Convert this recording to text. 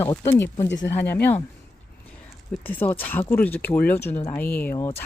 어떤 예쁜 짓을 하냐면 밑에서 자구를 이렇게 올려주는 아이예요.